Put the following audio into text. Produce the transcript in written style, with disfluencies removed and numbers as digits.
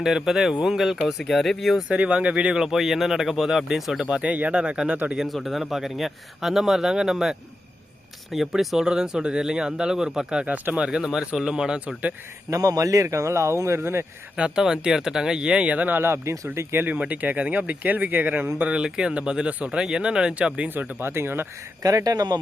இருப்பது உங்கள் கௌசிகா ரிவ்யூ. சரி வாங்க வீடியோக்குள்ள போய் என்ன நடக்க போகுது அப்படின்னு சொல்லிட்டு பார்த்தேன். ஏடா நான் கண்ணை தொடக்கேன்னு சொல்லிட்டு தானே பார்க்குறீங்க. அந்த மாதிரி தாங்க நம்ம எப்படி சொல்கிறதுன்னு சொல்லிட்டு தெரியலைங்க. அந்த அளவுக்கு ஒரு பக்கா கஷ்டமாக இருக்குது. இந்த மாதிரி சொல்லுமாடான்னு சொல்லிட்டு நம்ம மல்லி இருக்காங்கல்ல, அவங்க இருந்துன்னு ரத்தம் வந்தி எடுத்துட்டாங்க. ஏன் எதனால் அப்படின்னு சொல்லிட்டு கேள்வி மட்டும் கேட்காதீங்க. அப்படி கேள்வி கேட்குற நண்பர்களுக்கு அந்த பதிலை சொல்கிறேன். என்ன நினச்சி அப்படின்னு சொல்லிட்டு பார்த்தீங்கன்னா, கரெக்டாக நம்ம